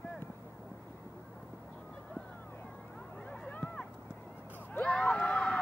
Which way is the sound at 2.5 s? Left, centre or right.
Left.